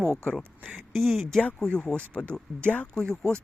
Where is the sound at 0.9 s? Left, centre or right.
Centre.